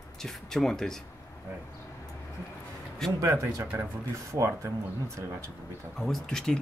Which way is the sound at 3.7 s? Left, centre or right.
Right.